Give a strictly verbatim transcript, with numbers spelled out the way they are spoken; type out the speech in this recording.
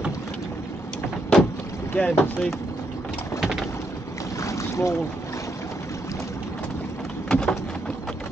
Again, see, small.